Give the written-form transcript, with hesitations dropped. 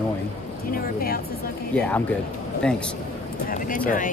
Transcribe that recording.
Annoying. Do you know where payouts is located? Yeah, I'm good. Thanks. Have a good night.